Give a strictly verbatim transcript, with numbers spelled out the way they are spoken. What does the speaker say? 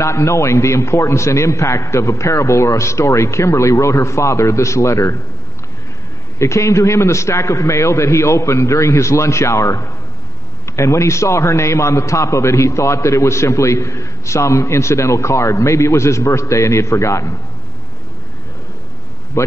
Not knowing the importance and impact of a parable or a story, Kimberly wrote her father this letter. It came to him in the stack of mail that he opened during his lunch hour. And when he saw her name on the top of it, he thought that it was simply some incidental card. Maybe it was his birthday and he had forgotten. But